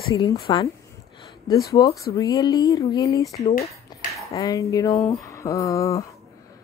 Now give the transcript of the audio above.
Ceiling fan. This works really really slow, and you know.